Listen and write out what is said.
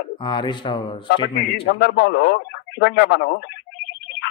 Harish Rao statement కాబట్టి ఈ ఇచ్చారు. సందర్భంలో ఖచ్చితంగా మనం